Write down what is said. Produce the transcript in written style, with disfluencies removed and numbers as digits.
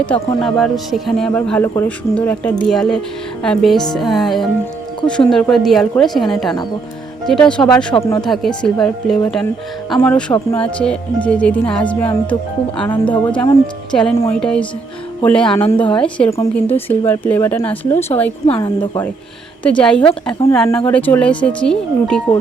তখন আবার সেখানে আবার ভালো করে সুন্দর একটা দেয়ালে বেশ খুব সুন্দর করে দেয়াল করে সেখানে টানাবো, যেটা সবার স্বপ্ন থাকে silver play button. আমারও স্বপ্ন আছে যে যেদিন আসবে আমি তো খুব আনন্দ হব। যেমন চ্যানেল মনিটাইজ হলে আনন্দ হয়, সেরকম কিন্তু silver play button আসলেও সবাই খুব আনন্দ করে। তো যাই হোক, এখন রান্নাঘরে চলে এসেছি, রুটি।